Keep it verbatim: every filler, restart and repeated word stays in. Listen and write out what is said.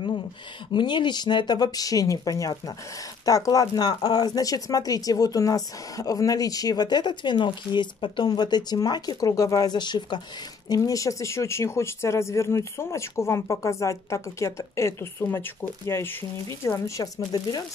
Ну, мне лично это вообще непонятно. Так, ладно, значит, смотрите, вот у нас в наличии вот этот венок есть, потом вот эти маки, круговая зашивка. И мне сейчас еще очень хочется развернуть сумочку, вам показать, так как я эту сумочку я еще не видела. Ну, сейчас мы доберемся.